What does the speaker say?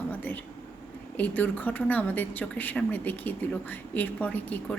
আমাদের। এই দুর্ঘটনা আমাদের চোখের সামনে দেখিয়ে দিল এরপরে কী করে।